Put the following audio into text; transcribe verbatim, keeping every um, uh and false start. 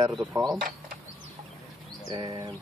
Out of the palm, and.